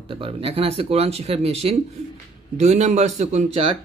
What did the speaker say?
পারবেন। এখানে আছে কোরআন শেখার মেশিন, 2 নম্বর সুকুন চার্ট।